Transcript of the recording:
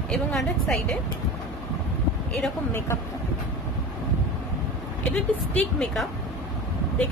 এবং আরেক সাইডে এরকম মেকআপ থাকে। এটা একটি স্টিক মেকআপ।